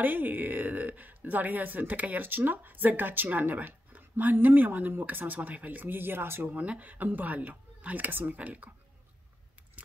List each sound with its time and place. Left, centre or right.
0.0 s speech: right
6.5 s speech: right